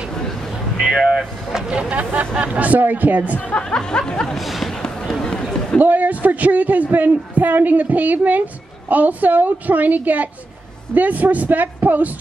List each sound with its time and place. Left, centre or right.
0.7 s speech: centre
1.8 s a man's voice: right
3.3 s speech: left
3.6 s music: centre
4.4 s speech: centre
4.7 s fireworks: centre
5.2 s chatter: centre
5.8 s a man's voice: right